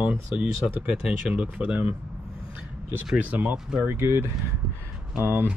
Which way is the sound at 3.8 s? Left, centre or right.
Right.